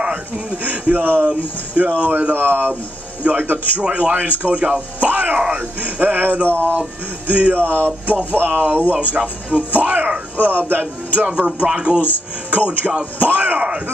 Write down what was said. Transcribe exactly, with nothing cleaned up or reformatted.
Um, you know, and um, you know, like the Detroit Lions coach got fired, and um, the uh, Buffalo, uh, who else got fired? Uh, that Denver Broncos coach got fired.